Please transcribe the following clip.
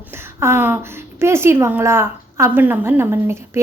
பேசிடுவாங்களா அப்படின்னு நம்ம நினைக்க.